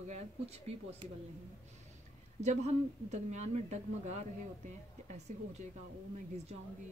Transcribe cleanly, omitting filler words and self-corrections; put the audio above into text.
बगैर कुछ भी पॉसिबल नहीं है। जब हम दरमियान में डगमगा रहे होते हैं कि ऐसे हो जाएगा, वो मैं गिर जाऊंगी।